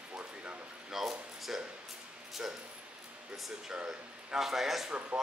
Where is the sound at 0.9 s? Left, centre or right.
Centre.